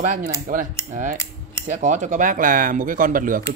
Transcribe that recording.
Bác như này các bác này. Đấy, sẽ có cho các bác là một cái con bật lửa cực.